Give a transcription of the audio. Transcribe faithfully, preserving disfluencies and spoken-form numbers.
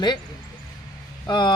ಆ,